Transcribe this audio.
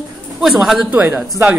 为什么它是对的？知道。